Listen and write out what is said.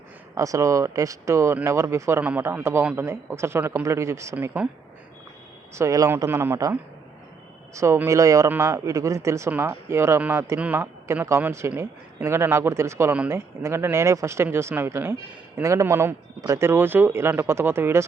అసలు taste never before అనమాట, అంత బాగుంటుంది. ఒకసారి చూడండి, కంప్లీట్గా చూపిస్తాను మీకు. సో ఎలా ఉంటుందన్నమాట. సో మీలో ఎవరన్నా వీటి గురించి తెలుసున్నా, ఎవరన్నా తిన్నా కింద కామెంట్ చేయండి. ఎందుకంటే నాకు కూడా తెలుసుకోవాలని ఉంది. ఎందుకంటే నేనే ఫస్ట్ టైం చూస్తున్నా వీటిని. ఎందుకంటే మనం ప్రతిరోజు ఇలాంటి కొత్త కొత్త వీడియోస్.